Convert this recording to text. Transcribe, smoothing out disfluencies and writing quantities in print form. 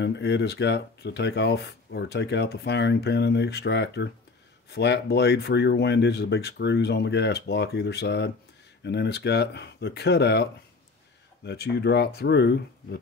And it has got to take off or take out the firing pin and the extractor. Flat blade for your windage, the big screws on the gas block either side. And then it's got the cutout that you drop through the